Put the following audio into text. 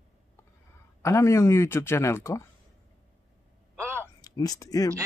Alam mo yung YouTube channel ko? Oo.